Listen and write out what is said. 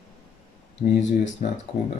Неизвестно откуда.